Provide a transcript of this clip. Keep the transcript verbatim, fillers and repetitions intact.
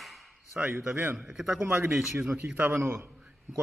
Saiu, tá vendo? Aqui tá com magnetismo aqui que tava no...